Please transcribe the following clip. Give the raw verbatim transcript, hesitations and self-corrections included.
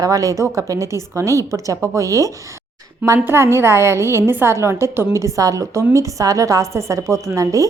పర్వాలేదు, ఒక పెన్ను తీసుకొని ఇప్పుడు చెప్పబోయే మంత్రాన్ని రాయాలి. ఎన్నిసార్లు అంటే తొమ్మిది సార్లు. తొమ్మిది సార్లు రాస్తే సరిపోతుందండి.